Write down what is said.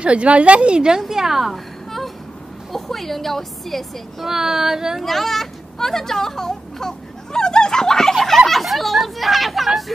手机吗？我就担心你扔掉。啊，我会扔掉，我谢谢你。哇，扔拿来。啊，它长得好好。啊，等一下，我还是害怕蛇，我最害怕蛇。